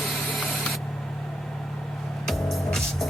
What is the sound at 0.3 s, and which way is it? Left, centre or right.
Mechanisms, centre.